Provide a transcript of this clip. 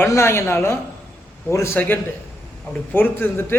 பண்ணாங்கன்னாலும் ஒரு செகண்டு அப்படி பொறுத்து இருந்துட்டு.